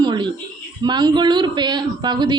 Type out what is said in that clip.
மொழி. மங்களூர் பகுதி.